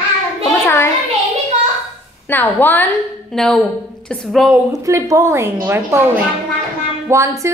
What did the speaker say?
One more time. Now, one, no, just roll. Play bowling, right? Bowling. One, two.